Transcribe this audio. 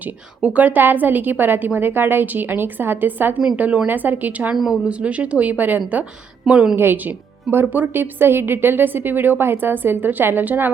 उकळ तयार झाली की परातीमध्ये काढायची आणि एक 6 ते 7 मिनटं लोण्यासारखी छान मऊ लुसलुशीत होईपर्यंत मळून घ्यायची. भरपूर टिप्सही detail recipe video पाहायचा असेल तर चॅनलच्या नावा.